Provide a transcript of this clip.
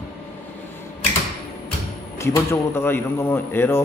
기본적으로다가 이런 거면 에러.